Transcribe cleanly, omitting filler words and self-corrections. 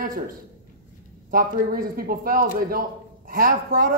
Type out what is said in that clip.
Answers. Top 3 reasons people fail is they don't have product.